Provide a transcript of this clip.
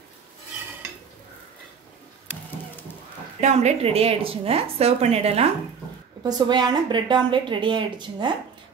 Bread omelette ready ஆகிடுச்சுங்க. Serve பண்ணிடலாம். இப்போ சுவையான bread omelette ready ஆகிடுச்சுங்க.